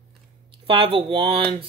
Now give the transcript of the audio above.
Five of Wands.